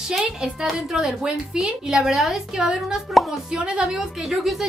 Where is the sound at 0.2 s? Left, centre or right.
Centre.